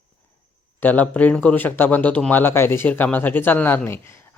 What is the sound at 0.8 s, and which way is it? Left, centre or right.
Speech, left.